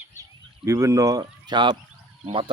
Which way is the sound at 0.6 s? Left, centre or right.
Centre.